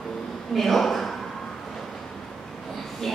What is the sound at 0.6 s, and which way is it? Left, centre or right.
Speech, centre.